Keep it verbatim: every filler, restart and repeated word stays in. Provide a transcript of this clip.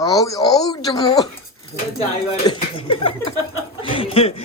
ഓ ഓ ചുമ്മാ. ചായ.